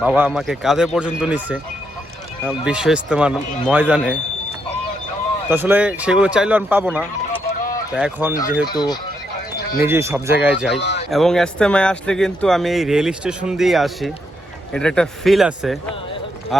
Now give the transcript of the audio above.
বাবা আমাকে কাঁধে পর্যন্ত নিচ্ছে বিশ্ব ইজতেমার ময়দানে। তো আসলে সেগুলো চাইলেও আমি পাবো না। তো এখন যেহেতু নিজেই সব জায়গায় যাই এবং ইজতেমায় আসলে কিন্তু আমি এই রেল স্টেশন দিয়ে আসি, এটা একটা ফিল আছে।